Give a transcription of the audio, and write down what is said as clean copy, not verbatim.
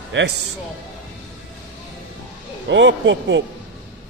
Yes. Up, up, up.